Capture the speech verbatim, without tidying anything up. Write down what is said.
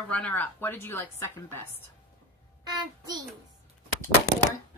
Runner up. What did you like second best? And these. Four.